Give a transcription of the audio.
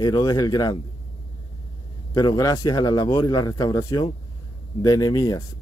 Herodes el Grande. Pero gracias a la labor y la restauración de Nehemías.